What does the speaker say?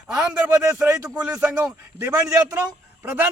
ఆంధ్రప్రదేశ్ రైతు కూలీ సంఘం డిమాండ్ చేస్తున్నాం. ప్రధాన.